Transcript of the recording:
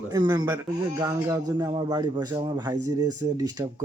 Member. যে গান গাওয়ার জন্য আমার বাড়ির পাশে আমার ভাইজির এসে ডিস্টার্ব।